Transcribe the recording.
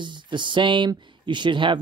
The same. You should have